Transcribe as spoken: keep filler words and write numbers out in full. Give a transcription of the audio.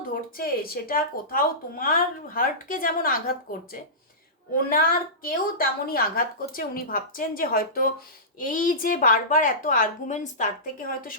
ধরছে, সেটা কোথাও তোমার হার্টকে যেমন আঘাত করছে, ওনার কেউ তেমনই আঘাত করছে। উনি ভাবছেন যে হয়তো এই যে বারবার এত আর্গুমেন্টস, তার থেকে হয়তো।